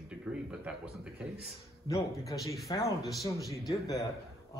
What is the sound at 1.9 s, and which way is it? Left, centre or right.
A man's voice, centre.